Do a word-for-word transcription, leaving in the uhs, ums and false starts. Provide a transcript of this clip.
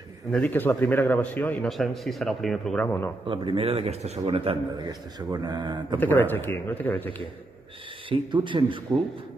Hem de dir que és la primera gravació i no sabem si serà el primer programa o no. La primera d'aquesta segona tanda, d'aquesta segona Guaita que veig temporada. Aquí, guaita que veig aquí. Sí, tu et sents cult?